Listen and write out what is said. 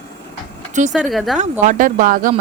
చూసారు కదా, వాటర్ బాగా.